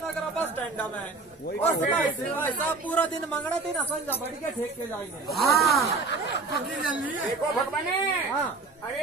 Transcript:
Bus stand में। और भाई साहब पूरा दिन मंगना थी ना, संजा बढ़ के ठेके जाएंगे। हाँ, पक्की जल्दी। देखो भगवान। हाँ। अरे।